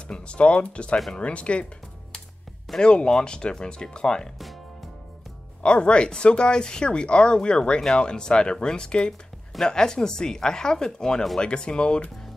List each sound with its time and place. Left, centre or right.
0.1 s speech: left
2.8 s speech: left
5.6 s speech: left